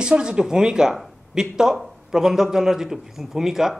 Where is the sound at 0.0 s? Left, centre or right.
Centre.